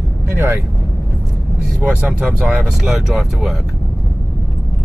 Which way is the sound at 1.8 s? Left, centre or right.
Centre.